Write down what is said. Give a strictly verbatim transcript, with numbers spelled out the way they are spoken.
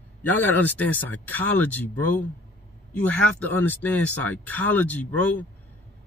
Y'all gotta understand psychology, bro. You have to understand psychology, bro.